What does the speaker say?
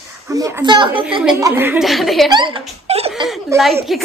हमें अंधेरे लाइट की।